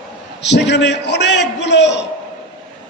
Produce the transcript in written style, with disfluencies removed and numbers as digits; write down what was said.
সেখানে অনেকগুলো।